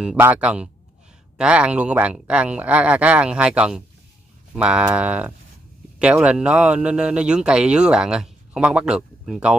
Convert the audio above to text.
Ba cần cá ăn luôn các bạn, cá ăn hai cần mà kéo lên nó dướng cây ở dưới các bạn ơi, không bắt được. Mình câu.